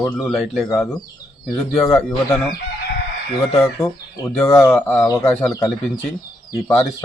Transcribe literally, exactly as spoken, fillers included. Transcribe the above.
రోడ్లు, లైట్లే కాదు, నిరుద్యోగ యువతను యువతకు ఉద్యోగ అవకాశాలు కల్పించి ఈ పారిశ్రామిక.